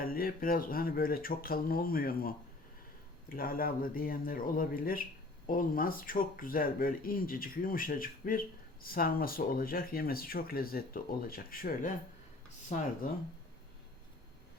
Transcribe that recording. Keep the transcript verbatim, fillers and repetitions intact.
Biraz hani böyle çok kalın olmuyor mu Lale abla diyenler olabilir. Olmaz. Çok güzel böyle incecik yumuşacık bir sarması olacak. Yemesi çok lezzetli olacak. Şöyle sardım.